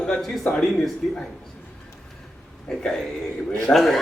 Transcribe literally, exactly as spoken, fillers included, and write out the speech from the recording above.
रंगाची साडी नेसली आहे. हे काय वेडा.